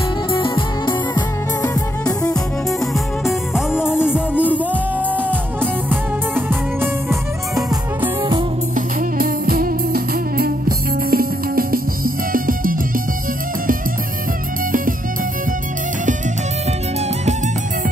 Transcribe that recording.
Allah'ınıza kurban.